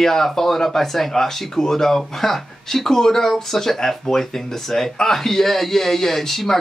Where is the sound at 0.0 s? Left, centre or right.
Centre.